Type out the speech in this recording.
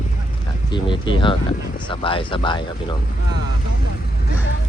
ทีมเวทีเฮาก็สบายสบายครับพี่น้อง